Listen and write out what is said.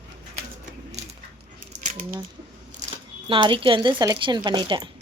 நான் அரிக்கு வந்து செலெக்ஷன் பண்ணிட்டேன்.